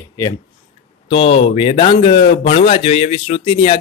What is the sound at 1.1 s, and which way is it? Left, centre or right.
Speech, left.